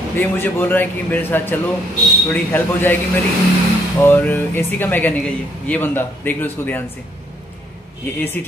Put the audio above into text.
तो ये मुझे बोल रहा है कि मेरे साथ चलो, थोड़ी हेल्प हो जाएगी मेरी। और एसी का मैकेनिक है ये बंदा, देख लो इसको ध्यान से, ये एसी।